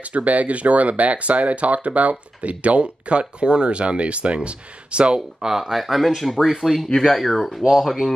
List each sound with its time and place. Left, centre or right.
0.0 s speech: right
5.4 s speech: centre
5.9 s speech: centre